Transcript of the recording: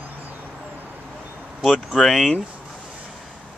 Wood grain.